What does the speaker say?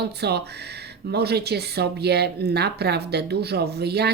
Możecie sobie naprawdę dużo wyjaśnić.